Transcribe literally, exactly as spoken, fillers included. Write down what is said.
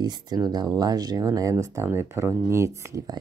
Istinu, da laže, ona jednostavno je pronicljiva.